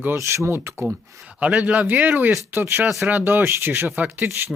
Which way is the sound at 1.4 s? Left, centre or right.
Centre.